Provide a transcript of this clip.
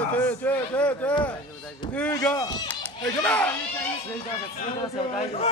手手手手手が。続いてますよ、続いてますよ、大丈夫。